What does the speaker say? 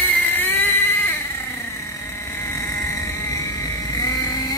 (no speech)